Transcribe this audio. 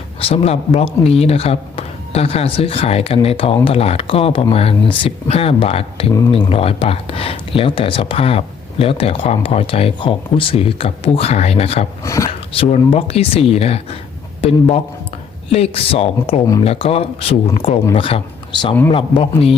สำหรับบล็อกนี้นะครับ ราคาซื้อขายกันในท้องตลาดก็ประมาณ 15 บาทถึง 100 บาท แล้วแต่สภาพแล้วแต่ความพอใจของผู้ซื้อกับผู้ขายนะครับ ส่วนบล็อกที่4นะ เป็นบล็อกเลข 2 กลมแล้วก็0กลมนะครับสำหรับบล็อกนี้